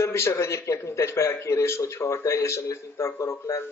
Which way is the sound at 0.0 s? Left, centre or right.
Left.